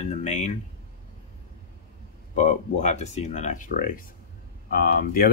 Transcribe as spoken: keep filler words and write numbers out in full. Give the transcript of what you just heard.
In the main, but we'll have to see in the next race. Um, the other